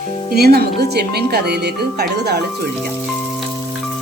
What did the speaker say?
ഇനി നമുക്ക് ചെമ്മീൻ കറിയിലേക്ക് കടുക് താളിച്ചൊഴിക്കാം.